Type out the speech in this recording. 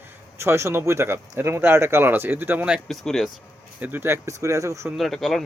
690 টাকা। এটার মধ্যে আরেকটা কালার আছে, এই দুইটা মনে হয় এক পিস করে আছে, এই দুইটা এক পিস করে আছে। খুব সুন্দর একটা কালার।